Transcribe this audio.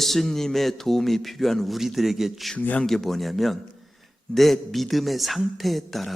예수님의 도움이 필요한 우리들에게 중요한 게 뭐냐면 내 믿음의 상태에 따라.